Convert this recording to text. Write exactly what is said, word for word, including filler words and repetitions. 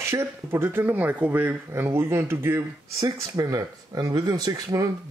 It, put it in the microwave, and we're going to give six minutes, and within six minutes.